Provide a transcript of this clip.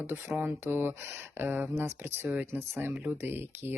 До фронту. В нас працюють над цим люди, які